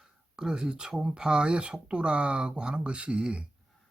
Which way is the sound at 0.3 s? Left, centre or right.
Centre.